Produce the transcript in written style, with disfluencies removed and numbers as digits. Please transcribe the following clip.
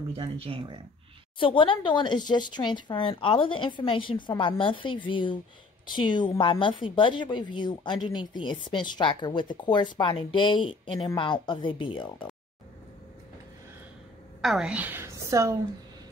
Be done in January. So what I'm doing is just transferring all of the information from my monthly view to my monthly budget review underneath the expense tracker with the corresponding date and amount of the bill. All right, so